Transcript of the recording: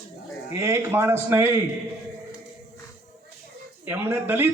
એક માણસ નહીં, એમણે દલિત.